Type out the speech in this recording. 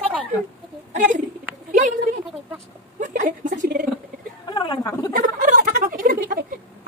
Ay,